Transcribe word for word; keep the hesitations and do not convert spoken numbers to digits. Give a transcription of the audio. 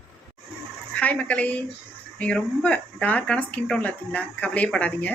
Hi மக்களே, நீங்கள் ரொம்ப டார்க்கான ஸ்கின் டோனில் இருக்கீங்களா? கவலையே படாதீங்க.